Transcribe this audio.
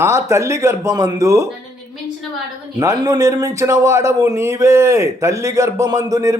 నా తల్లి గర్భమందు నన్ను నిర్మించిన వాడవు నీవే. నన్ను నిర్మించిన వాడవు నీవే. తల్లి గర్భమందు.